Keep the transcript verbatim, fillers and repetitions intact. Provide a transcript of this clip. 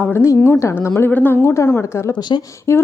അവിടുന്ന് ഇങ്ങോട്ടാണ്, നമ്മൾ ഇവിടുന്ന് അങ്ങോട്ടാണ് മടക്കാറുള്ളത്. പക്ഷേ ഇവർ.